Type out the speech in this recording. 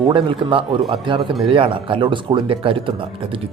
കൂടെ നിൽക്കുന്ന ഒരു അധ്യാപക നിരയാണ് കല്ലോട് സ്കൂളിന്റെ കരുത്തെന്ന് രതി.